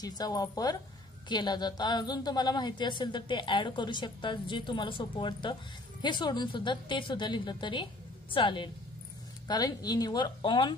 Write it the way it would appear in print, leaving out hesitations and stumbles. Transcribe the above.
चा वापर केला जातो. अजून तुम्हाला माहिती असेल तर ते ॲड करू शकता, जे तुम्हाला सोपं वाटतं. हे सोडून सुद्धा ते सुद्धा लिहिलं तरी चालेल, कारण in your on.